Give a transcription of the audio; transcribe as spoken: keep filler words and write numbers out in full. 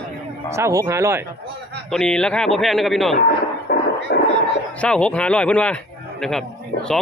เศร้าหกห้าร้อย ตัวนี้ราคาบ่แพงนะครับพี่น้อง เศร้าหกห้าร้อยเพิ่นว่านะครับสอง